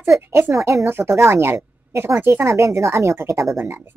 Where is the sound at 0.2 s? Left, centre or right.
Right.